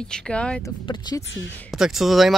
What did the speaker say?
Je to v prčicích. Tak co to tady